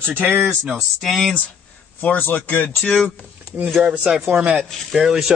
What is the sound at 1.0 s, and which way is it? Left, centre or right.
Speech, centre.